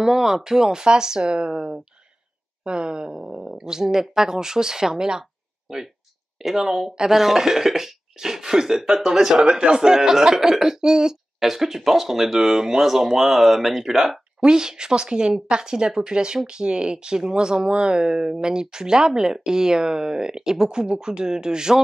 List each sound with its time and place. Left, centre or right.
0.0 s speech: centre
3.3 s speech: centre
6.4 s speech: centre
9.4 s a man's voice: right
9.8 s speech: centre
11.3 s speech: centre
14.4 s speech: right